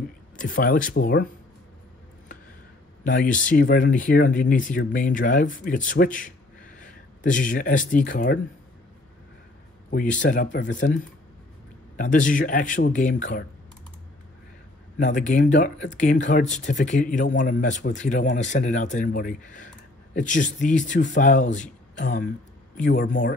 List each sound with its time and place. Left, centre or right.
0.4 s speech: left
3.0 s speech: left
9.8 s speech: left
12.0 s speech: left
15.0 s speech: left